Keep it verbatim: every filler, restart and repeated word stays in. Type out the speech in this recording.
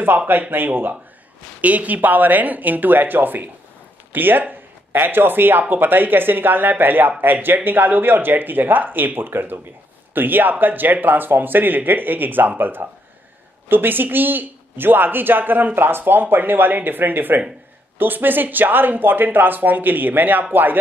आपका इतना ही होगा, a की power n into h of a. Clear? H of a आपको पता ही कैसे निकालना है, पहले आप एच जेड निकालोगे और जेड की जगह ए पुट कर दोगे। तो ये आपका जेड ट्रांसफॉर्म से रिलेटेड एक एग्जाम्पल था। तो बेसिकली जो आगे जाकर हम ट्रांसफॉर्म पढ़ने वाले हैं डिफरेंट डिफरेंट, तो उसमें से चार इंपॉर्टेंट ट्रांसफॉर्म के लिए मैंने आपको आइगन।